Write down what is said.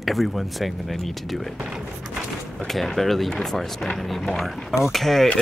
Everyone's saying that I need to do it. Okay, I better leave before I spend any more. Okay,